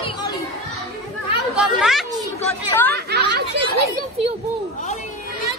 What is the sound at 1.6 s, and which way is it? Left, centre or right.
Chatter, centre.